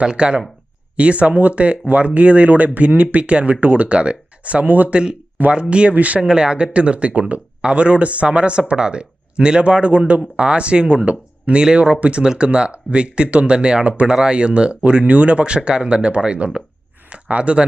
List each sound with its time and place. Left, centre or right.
0.1 s speech: right
5.5 s speech: right
6.2 s speech: right